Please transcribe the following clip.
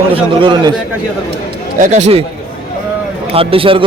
সুন্দর গরু নিস। 81 হাড্ডি সার।